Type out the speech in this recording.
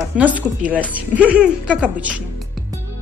Но скупилась, как обычно.